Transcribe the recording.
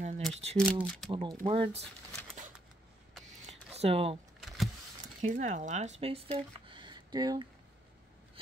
And then there's two little words. So he's got a lot of space to do.